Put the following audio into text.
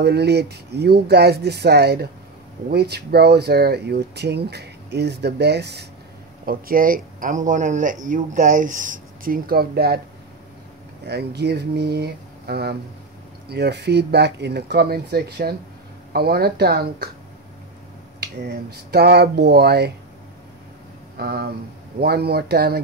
Will let you guys decide which browser you think is the best. Okay, I'm gonna let you guys think of that and give me your feedback in the comment section. I want to thank Starboy one more time.